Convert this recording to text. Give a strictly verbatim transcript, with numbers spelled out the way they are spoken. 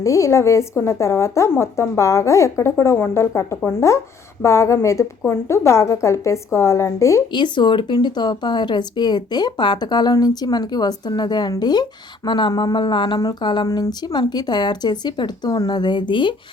ఇలా వేసుకున్న తర్వాత మొత్తం బాగా ఎక్కడ కూడా ఉండలు కట్టకుండా బాగా మెదుపుకుంటూ బాగా కలిపేసుకోవాలండి. ఈ సోడిపిండి తోప రెసిపీ అయితే పాతకాలం నుంచి మనకి వస్తున్నదే అండి. మన అమ్మమ్మల నానమ్మల కాలం నుంచి మనకి తయారు చేసి పెడుతూ ఉన్నది ఇది.